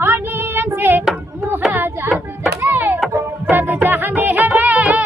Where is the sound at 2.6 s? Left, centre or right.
Right.